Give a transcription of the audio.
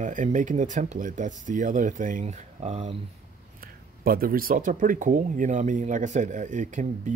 And making the template, that's the other thing. But the results are pretty cool. You know, I mean, like I said, it can be